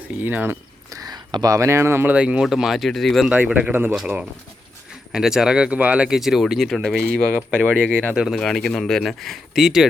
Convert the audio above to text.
സീനാണ്. അപ്പോൾ അവനെയാണ് നമ്മളിതാ ഇങ്ങോട്ട് മാറ്റിയിട്ടിട്ട് ഇവൻ ദാ ഇവിടെ കിടന്ന് ബഹളമാണ്. അതിന്റെ ചിറകൊക്കെ വാലൊക്കെ ഇച്ചിരി ഒടിഞ്ഞിട്ടുണ്ട്. അപ്പോൾ ഈ വക പരിപാടിയൊക്കെ ഇതിനകത്ത് കിടന്ന് കാണിക്കുന്നുണ്ട് തന്നെ. തീറ്റ.